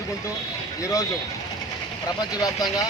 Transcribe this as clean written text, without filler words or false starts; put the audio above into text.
ఈరోజు ప్రపంచవ్యాప్తంగా.